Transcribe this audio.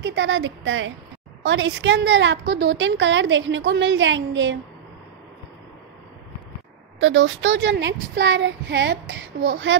की तरह दिखता है और इसके अंदर आपको 2-3 कलर देखने को मिल जाएंगे। तो दोस्तों जो नेक्स्ट फ्लावर है वो है।